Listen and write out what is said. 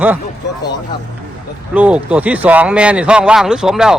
ลูกตัวสองครับ ลูกตัวที่สองแม่นี่ท้องว่างหรือสมแล้ว